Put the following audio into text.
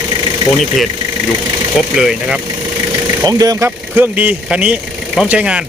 พวกนี้เพจอยู่ครบเลยนะครับ ของเดิมครับเครื่องดีคันนี้พร้อมใช้งาน